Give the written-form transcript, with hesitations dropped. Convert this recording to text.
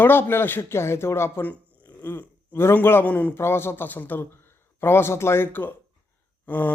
जेवढं आपल्याला शक्य आहे तेवढं आपण विरंगुळा म्हणून प्रवासात असेल तर प्रवासातला एक.